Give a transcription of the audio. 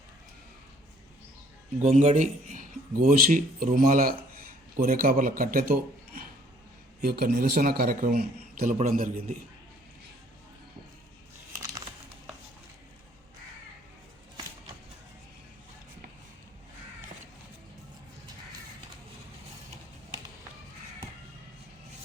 గొంగడి, గోషి, రుమాల గొర్రె కాపర్ల కట్టెతో ఈ యొక్క నిరసన కార్యక్రమం తెలపడం జరిగింది.